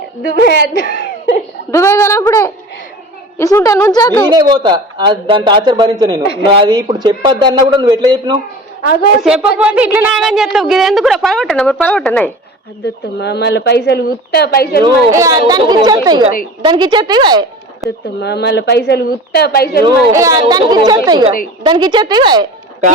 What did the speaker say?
Dubai. Dubai తోలప్పుడే ఇసుంటే నుంచొద్దు. నేనే పోతా, దాని టార్చర్ భరించ నేను. నువ్వు అది ఇప్పుడు చెప్పొద్దు అన్నా కూడా నువ్వు ఎట్లా చెప్పినావు? చెప్పకపోతే ఇట్లా నాగని చేస్తావు. ఇది ఎందుకు పలగొట్టను మరి, పలగొట్టను. అద్దత్తమ్మా, మళ్ళీ పైసలు ఉత్త పైసలు. దానికి ఇచ్చేస్తా ఇక, దానికి ఇచ్చేస్తా ఇక. అద్దత్తమ్మా, మళ్ళీ పైసలు ఉత్త పైసలు. దానికి ఇచ్చేస్తా ఇక, దానికి ఇచ్చేస్తా ఇక.